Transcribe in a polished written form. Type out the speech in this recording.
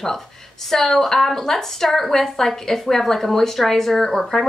12. So let's start with like if we have like a moisturizer or primer.